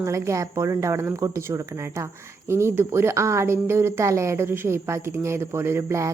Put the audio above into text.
ഗ്യാപ്പുകളുണ്ട്, അവിടെ നമുക്ക് ഒട്ടിച്ചു കൊടുക്കണം കേട്ടോ. ഇനി ഇത് ഒരു ആടിന്റെ ഒരു തലയുടെ ഒരു ഷേപ്പാക്കിയിട്ട് ഞാൻ ഇതുപോലെ ഒരു ബ്ലാക്ക്